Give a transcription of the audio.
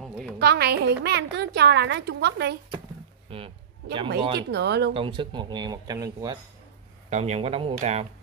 Con này thì mấy anh cứ cho là nó Trung Quốc đi. Ừ. Giống Mỹ chích ngựa luôn. Công suất 1150W. Công nhận có đóng của trao.